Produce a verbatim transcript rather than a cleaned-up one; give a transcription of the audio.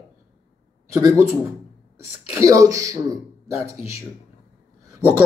to be able to scale through that issue. But